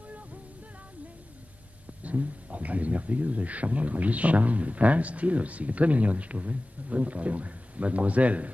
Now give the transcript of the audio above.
Oh, elle est merveilleuse, elle est charmante, ravissante. Charme, hein? Style aussi. Elle est très mignonne, je trouve. Oh, pardon. Mademoiselle.